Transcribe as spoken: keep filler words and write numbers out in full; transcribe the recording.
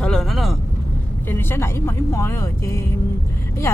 Lỡ nó nữa thì nó sẽ nảy mà ít mò rồi chị.